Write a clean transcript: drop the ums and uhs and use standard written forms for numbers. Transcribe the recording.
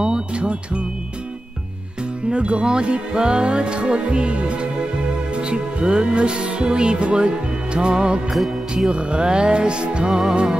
Tonton, ne grandis pas trop vite, tu peux me suivre tant que tu restes.